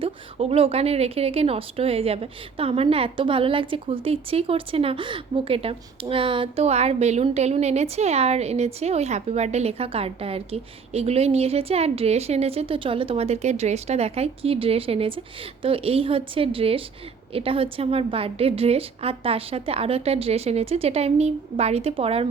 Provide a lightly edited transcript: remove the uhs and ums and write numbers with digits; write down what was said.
ওগুলো ওখানে রেখে রেখে নষ্ট হয়ে যাবে। তো আমার না এত ভালো লাগছে, খুলতে ইচ্ছেই করছে না বুকেটা। তো আর বেলুন টেলুন এনেছে, আর এনেছে ওই হ্যাপি বার্থডে লেখা কার্ডটা আর কি, এগুলোই নিয়ে এসেছে। আর ড্রেস এনেছে। তো চলো তোমাদেরকে ড্রেসটা দেখাই কি ড্রেস এনেছে। তো এই হচ্ছে ড্রেস, এটা হচ্ছে আমার বার্থডে ড্রেস। আর তার সাথে আরও একটা ড্রেস এনেছে যেটা এমনি বাড়িতে পরার।